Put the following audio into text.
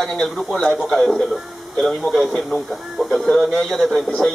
En el grupo en la época de celo, que es lo mismo que decir nunca, porque el celo en ellos es de 36.